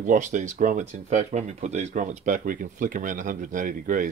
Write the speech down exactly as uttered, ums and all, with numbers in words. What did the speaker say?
Wash these grommets. In fact, when we put these grommets back, we can flick them around a hundred and eighty degrees.